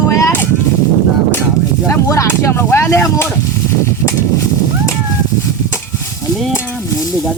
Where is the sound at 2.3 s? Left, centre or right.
Left.